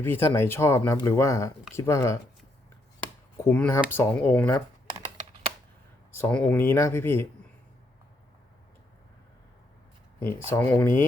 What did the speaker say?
พี่ๆท่านไหนชอบนะครับ หรือว่าคิดว่า คุ้มนะครับสององค์นะครับ สององค์นี้นะพี่ๆ นี่สององค์นี้